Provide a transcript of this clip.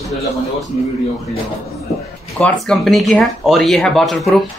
Quartz company की है और ये है वाटरप्रूफ।